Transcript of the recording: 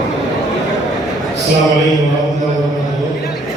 அஸ்ஸலாமு அலைக்கும் வரஹ்மத்துல்லாஹி வபரகாத்துஹு.